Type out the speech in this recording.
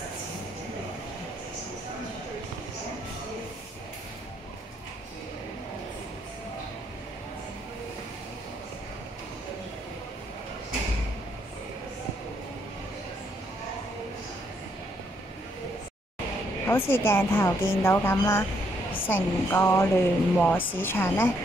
好似鏡頭見到咁啦，成個聯和市場呢。